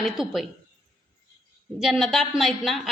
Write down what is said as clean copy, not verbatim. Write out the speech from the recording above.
आणि तूप आहे. ज्यांना दात नाहीत ना.